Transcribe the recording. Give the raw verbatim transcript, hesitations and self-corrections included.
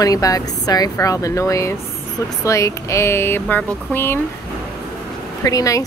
twenty bucks. Sorry for all the noise. Looks like a Marble Queen. Pretty nice.